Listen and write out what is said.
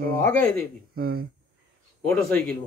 आ गए थे। मोटरसाइकिल।